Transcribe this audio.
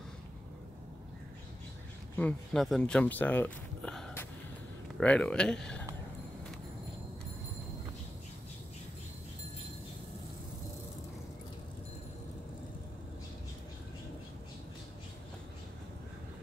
Nothing jumps out right away.